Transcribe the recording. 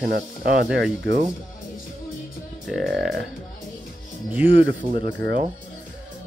Cannot. Oh, there you go. There. Beautiful little girl.